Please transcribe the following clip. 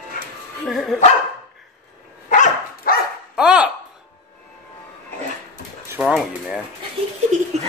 Up! What's wrong with you, man?